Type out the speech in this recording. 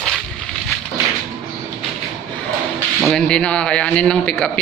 Mga hindi nakakayanin ng pick up.